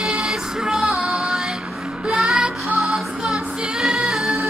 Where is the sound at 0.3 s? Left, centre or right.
Centre.